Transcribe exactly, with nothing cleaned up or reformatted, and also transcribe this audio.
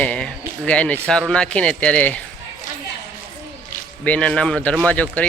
ગાયને સારું નાખીને ત્યારે બેના નામનો ધર્માજો કરી.